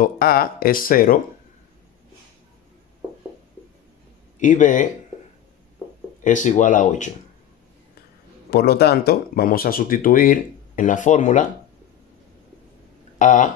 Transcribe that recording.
A es 0 y B es igual a 8. Por lo tanto, vamos a sustituir en la fórmula A.